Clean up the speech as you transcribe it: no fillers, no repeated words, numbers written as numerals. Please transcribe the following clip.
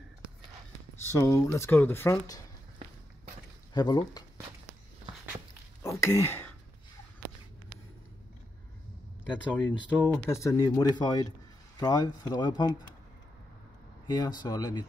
So let's go to the front, have a look. Okay, that's already installed. That's the new modified drive for the oil pump here. So let me